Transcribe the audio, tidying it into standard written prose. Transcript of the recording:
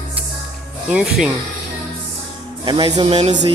Enfim, é mais ou menos.